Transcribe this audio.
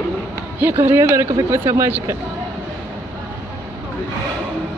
E agora, como é que vai ser a mágica?